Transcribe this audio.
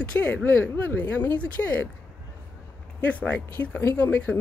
A kid, literally. I mean, he's a kid. It's like he's gonna make a